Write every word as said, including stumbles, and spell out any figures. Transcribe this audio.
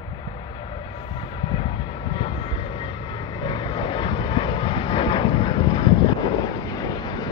(no speech)